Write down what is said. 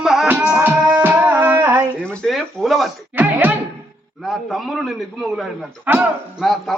ఏమిటి పూలవతి, నా తమ్ముడు నిన్ను నిగ్గుమొగులాడినట్టు నా.